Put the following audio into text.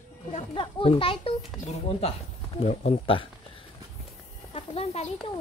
Kuda-kuda unta itu. Burung onta. Burung onta. Aku bilang tadi itu.